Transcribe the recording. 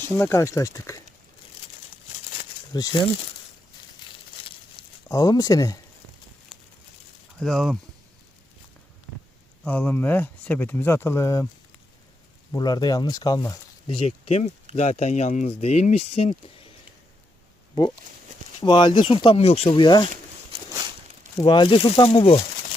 Sarışınla karşılaştık. Sarışın. Alalım mı seni? Hadi alalım. Alalım ve sepetimize atalım. Buralarda yalnız kalma diyecektim. Zaten yalnız değilmişsin. Bu Valide Sultan mı yoksa bu ya? Bu Valide Sultan mı bu?